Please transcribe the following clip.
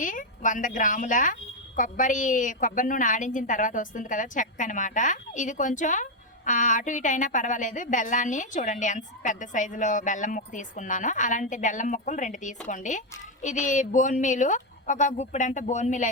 100 గ్రాముల కొబ్బరి నూనె ఆడించిన తర్వాత వస్తుంది కదా చెక్క అనమాట. ఇది కొంచెం అటు ఇటు అయినా పర్వాలేదు. బెల్లాన్ని చూడండి ఎంత పెద్ద సైజులో బెల్లం ముక్క తీసుకున్నాను. అలాంటి బెల్లం ముక్కలు 2 తీసుకోండి. ఇది బోన్ మీలు, ఒక గుప్పుడంత బోన్ మీల్.